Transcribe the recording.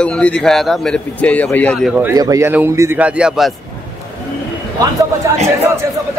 उंगली दिखाया था मेरे पीछे, ये भैया देखो, ये भैया ने उंगली दिखा दिया बस। 550, 600, 650।